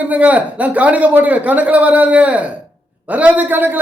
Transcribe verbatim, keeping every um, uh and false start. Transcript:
இருந்தேங்க, நான் காணிக்க போட்டுங்க, கணக்கில் வராது, வராது கணக்கில்.